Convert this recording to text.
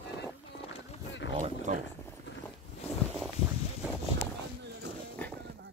Valehtelu.